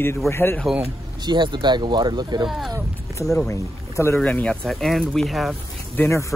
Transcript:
We're headed home. She has the bag of water. Look at her. It's a little rainy. It's a little rainy outside. And we have dinner for